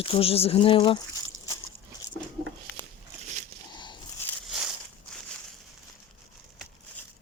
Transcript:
Теж згнила.